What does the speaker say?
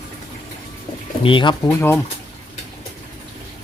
มีครับคุณผู้ชม